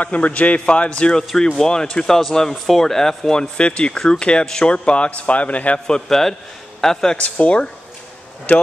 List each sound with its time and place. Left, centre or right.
0.0 s a man's voice: left
6.0 s speech: centre
7.2 s speech: left